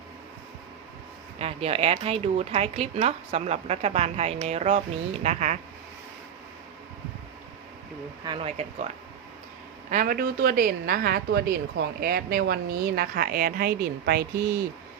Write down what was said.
เดี๋ยวแอดให้ดูท้ายคลิปเนาะสำหรับรัฐบาลไทยในรอบนี้นะคะ ดูฮานอยกันก่อน มาดูตัวเด่นนะคะ ตัวเด่นของแอดในวันนี้นะคะ แอดให้เด่นไปที่